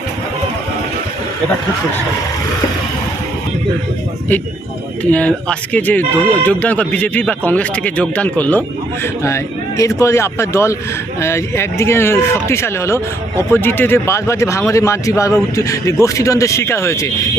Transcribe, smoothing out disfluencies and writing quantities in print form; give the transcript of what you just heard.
এটা খুব পরিষ্কার। এই আজকে যে যোগদান বিজেপি বা কংগ্রেস থেকে যোগদান করলো, এরপরে আপনার দল একদিকে শক্তিশালী হলো, অপরদিকে যে বারবার যে ভাঙড়ের মাটি বারবার যে গোষ্ঠীদ্বন্দ্বের শিকার হয়েছে।